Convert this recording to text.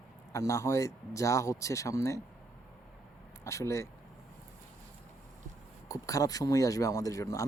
আর না হয় যা হচ্ছে সামনে আসলে খুব খারাপ সময় আসবে আমাদের জন্য।